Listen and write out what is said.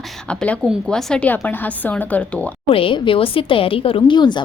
आपल्या कुंकवासाठी आपण हा सण करतो, त्यामुळे व्यवस्थित तयारी करून घेऊन जा.